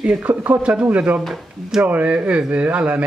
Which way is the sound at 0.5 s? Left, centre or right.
Right.